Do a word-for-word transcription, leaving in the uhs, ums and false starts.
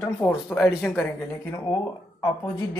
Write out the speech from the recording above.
Force, तो addition करेंगे, लेकिन वो अपोजिट।